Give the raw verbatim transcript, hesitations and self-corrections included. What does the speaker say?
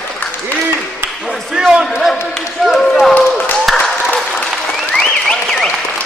I šampion Republike Srpska!